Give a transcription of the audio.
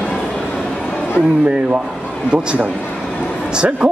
運命はどちらに。先行。